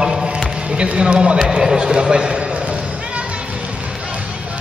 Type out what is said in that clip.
受付の方までお越しください。